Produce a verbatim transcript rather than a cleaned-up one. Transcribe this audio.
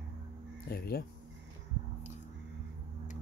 There we go.